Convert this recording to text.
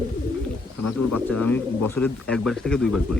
চানাচুর বাচ্চা আমি বছরে একবার থেকে দুইবার করি।